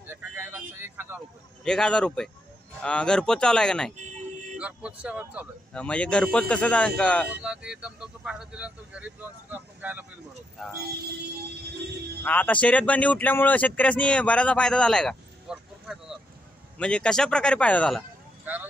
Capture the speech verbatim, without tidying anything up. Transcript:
एका गायला एक हजार रुपये. एक हजार रुपये. अं, घरपोच चालू आहे का नाही? घरपोच सेवा चालू आहे. अं, म्हणजे घरपोच कसं जा का- घरपोचला ते डमडमचं भाडं दिल्यानंतर घरी जाऊन सुद्धा आपण गायला बैल भरवतो. हा. आता शर्यत बंदी उठल्यामुळं शेतकऱ्यांनी बराचसा फायदा झालाय का? भरपूर फायदा झाला. म्हणजे कशा प्रकारे फायदा झाला? कारण.